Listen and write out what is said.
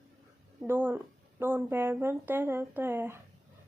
โดนแบนตั้งแต่